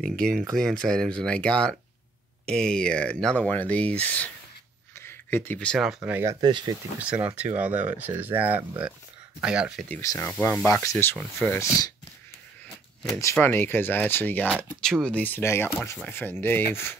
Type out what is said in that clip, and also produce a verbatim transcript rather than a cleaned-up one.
Been getting clearance items, and I got a uh, another one of these fifty percent off, and I got this fifty percent off too, although it says that, but I got fifty percent off. We'll unbox this one first. And it's funny because I actually got two of these today. I got one for my friend Dave.